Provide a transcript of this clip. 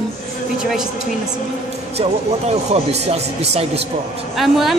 Future races between us. So what are your hobbies just beside the sport? Well, I'm